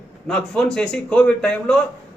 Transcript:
నాకు ఫోన్ చేసి కోవిడ్ టైంలో.